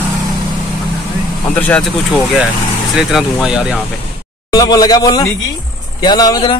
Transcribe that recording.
अंदर शायद से कुछ हो गया है, इसलिए इतना धुआं यार यहाँ पे। बोलना, बोलना, क्या बोलना? क्या नाम है तेरा?